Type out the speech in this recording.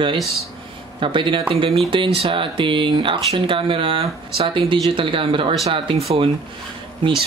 Guys. Pwede natin gamitin sa ating action camera, sa ating digital camera, or sa ating phone mismo.